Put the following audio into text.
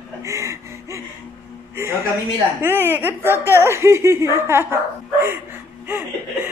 So kami milang. Hey, unsa ka?